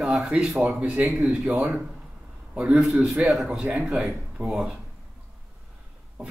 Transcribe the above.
Krigsfolk med sænkede skjolde og løftede sværd, der går til angreb på os. Og